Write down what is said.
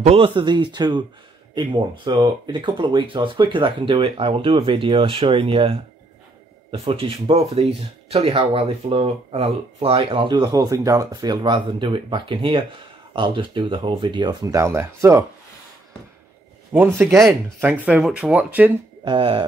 Both of these two in one. So in a couple of weeks, or as quick as I can do it, I will do a video showing you the footage from both of these, tell you how well they flow, and I'll fly, and I'll do the whole thing down at the field rather than do it back in here. I'll just do the whole video from down there. So once again, thanks very much for watching.